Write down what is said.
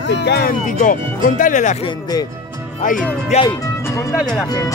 Este cántico, contale a la gente. Ahí, de ahí, contale a la gente.